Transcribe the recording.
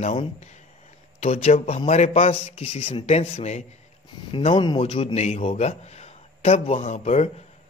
Noun. तो जब हमारे पास किसी सेंटेंस में नाउन मौजूद नहीं होगा, तब वहाँ पर।